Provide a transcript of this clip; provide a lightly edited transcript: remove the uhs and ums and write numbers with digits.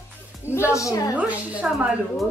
Nous avons nos chamallows.